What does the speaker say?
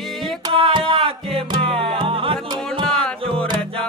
काया के मां तू ना जोर।